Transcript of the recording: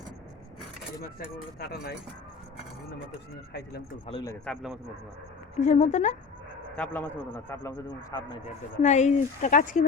এই মাছটা একেবারে কাটা নাই, বিভিন্ন মাছের সঙ্গে খাইছিলাম তো ভালোই লাগে, চাপলা মাছের মতো না। কিসের মতো না? চাপলা মাছের মতো না, চাপলা মাছের কোনো স্বাদ নাই, ঢ্যাপ। না, এই কাচকি।